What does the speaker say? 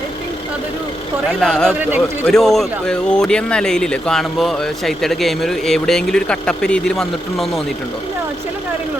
I think അതൊരു കുറേ അല്ല, ഒരു ഓഡിയൻ നിലയിലില്ലേ കാണുമ്പോൾ ശൈത്യയുടെ ഗെയിം ഒരു എവിടെയെങ്കിലും ഒരു കട്ടപ്പ രീതിയിൽ വന്നിട്ടുണ്ടോ എന്ന് തോന്നിയിട്ടുണ്ടോ? ഇല്ല, ചില കാര്യങ്ങളുണ്ട്.